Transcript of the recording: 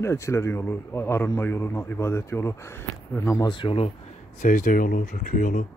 Elçilerin yolu, arınma yolu, ibadet yolu, namaz yolu, secde yolu, rükû yolu.